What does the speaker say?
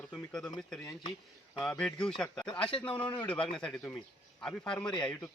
तुम्ही कदम मिस्त्री यांची भेट घेऊ शकता. तर असेच नवनवीन व्हिडिओ बघण्यासाठी तुम्ही अभि फार्मर या युट्यूब.